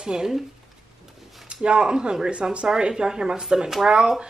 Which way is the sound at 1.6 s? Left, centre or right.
Right.